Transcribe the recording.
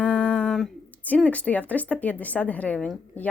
Цінник стояв 350 гривень.